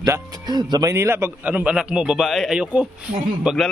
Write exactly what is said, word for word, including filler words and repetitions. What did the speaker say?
Dat, sa Maynila, pag anong anak mo, babae, ayoko. Pag.